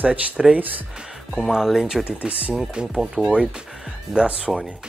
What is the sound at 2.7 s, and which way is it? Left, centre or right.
Speech, right.